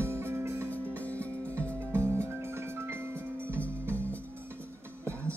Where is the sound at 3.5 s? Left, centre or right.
Left.